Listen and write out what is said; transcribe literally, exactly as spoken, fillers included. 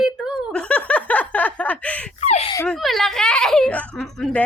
Dito. Malaki! Hindi.